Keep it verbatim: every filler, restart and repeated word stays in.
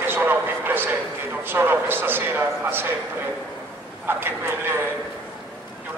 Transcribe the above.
Che sono qui presenti, non solo questa sera, ma sempre, anche quelle di un